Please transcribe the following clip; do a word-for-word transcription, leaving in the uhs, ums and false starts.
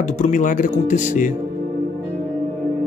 para o milagre acontecer.